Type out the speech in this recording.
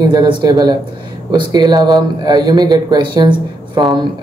ज़्यादा स्टेबल है। उसके अलावा you may get questions from